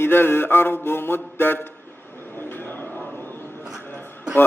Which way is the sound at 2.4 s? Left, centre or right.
Left.